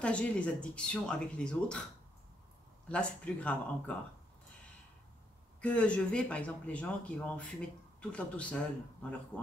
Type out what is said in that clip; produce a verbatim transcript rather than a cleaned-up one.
Partager les addictions avec les autres, là c'est plus grave encore. Que je vais, par exemple, les gens qui vont fumer tout le temps tout seuls dans leur coin.